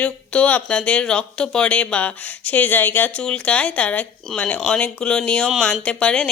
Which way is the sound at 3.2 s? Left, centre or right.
Centre.